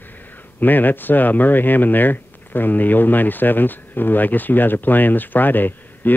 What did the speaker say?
Man, that's Murry Hammond there from the Old 97s, who I guess you guys are playing this Friday.